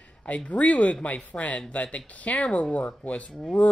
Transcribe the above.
I agree with my friend that the camera work was